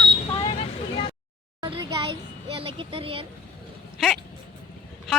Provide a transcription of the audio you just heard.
ನೋಡ್ರಿ ಗಾಯ್ಸ್, ಎಲ್ಲಕ್ಕಿಂತ ರಿಯಲ್. ಹೇ.